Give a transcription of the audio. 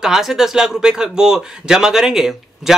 कहां से 10 लाख रुपए वो जमा करेंगे?